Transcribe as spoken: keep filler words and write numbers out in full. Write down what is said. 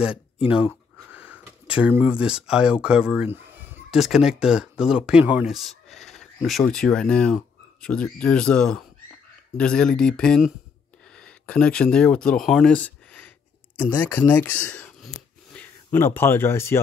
That, you know, to remove this I O cover and disconnect the, the little pin harness. I'm gonna show it to you right now. So there, there's a there's the L E D pin connection there with the little harness, and that connects. I'm gonna apologize to y'all.